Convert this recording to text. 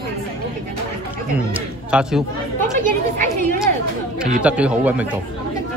嗯，叉燒。講乜嘢你都嘥氣㗎啦。醃得幾好嘅味道。